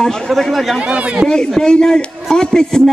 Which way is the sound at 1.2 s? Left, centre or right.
Centre.